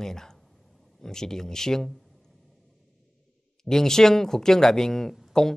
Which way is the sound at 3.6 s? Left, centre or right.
Centre.